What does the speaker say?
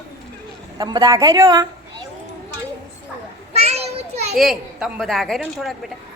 તમે બધા આગળ રહ્યો. હા, એ તમે બધા આગળ રહ્યો ને થોડાક બેટા.